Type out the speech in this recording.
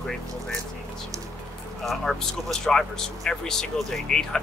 Grateful, Nancy, to our school bus drivers who every single day, 800.